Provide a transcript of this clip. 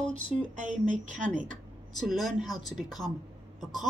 Go to a mechanic to learn how to become a car.